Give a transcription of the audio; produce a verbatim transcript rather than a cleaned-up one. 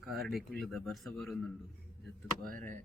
ಕಾರ್ಡೆ ಕುಲ್ಲುದ ಬರ್ಸ ಬರೊಂದುಂಡು ಜತ್ತು ಪೋಯರೆ.